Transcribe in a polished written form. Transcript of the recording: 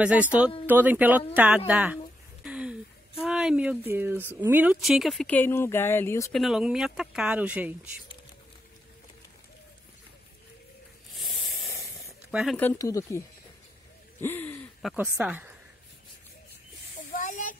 Mas eu estou toda empelotada. Ai, meu Deus. Um minutinho que eu fiquei num lugar ali, os pernilongos me atacaram, gente. Vai arrancando tudo aqui. Pra coçar.